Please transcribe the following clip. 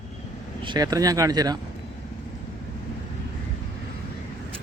ക്ഷേത്രം ഞാൻ കാണിച്ചു തരാം.